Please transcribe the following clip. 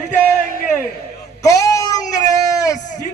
जीतेंगे। Congress.